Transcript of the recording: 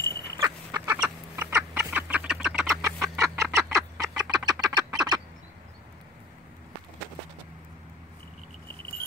(no speech)